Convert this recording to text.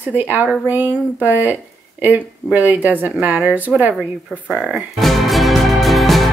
To the outer ring, but it really doesn't matter. It's whatever you prefer.